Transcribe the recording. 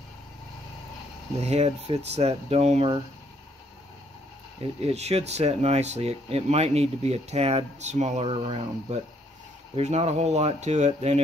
The head fits that domer. It should set nicely. It might need to be a tad smaller around, but there's not a whole lot to it. Then